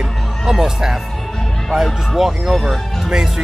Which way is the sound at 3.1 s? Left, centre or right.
Centre.